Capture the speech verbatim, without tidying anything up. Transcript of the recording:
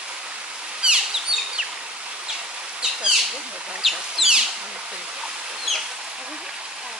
Сейчас удобно, да, так.